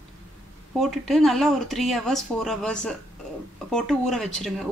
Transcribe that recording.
போட்டுட்டு நல்லா ஒரு 3 ஹவர்ஸ் 4 ஹவர்ஸ் போட்டு ஊற வச்சுருங்க.